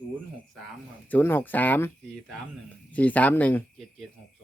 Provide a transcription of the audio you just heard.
063ครับ 063 431 431 776